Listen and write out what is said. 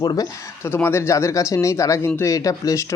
পড়বে। তো তোমাদের যাদের কাছে নেই, তারা কিন্তু এটা প্লে স্টোর।